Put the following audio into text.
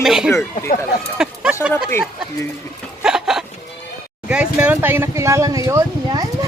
Yung dirty talaga. Masarap eh. Guys, meron tayong nakilala ngayon. Yan.